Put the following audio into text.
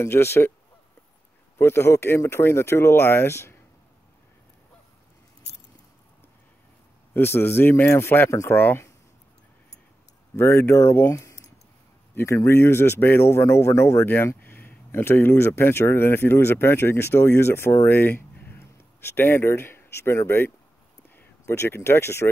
And just put the hook in between the two little eyes. This is a Z-Man Flapp'n Craw. Very durable. You can reuse this bait over and over and over again until you lose a pincher. Then if you lose a pincher, you can still use it for a standard spinnerbait, but you can Texas rig.